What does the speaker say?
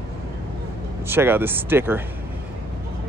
Check out this sticker.